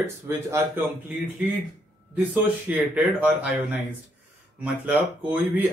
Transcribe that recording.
Which are completely dissociated और ionised. मतलब कोई भी